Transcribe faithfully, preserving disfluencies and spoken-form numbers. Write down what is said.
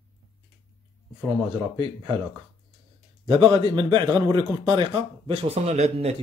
Fromage râpé بحال هكا. دابا غادي من بعد غنوريكم الطريقة باش وصلنا لهاد النتيجة.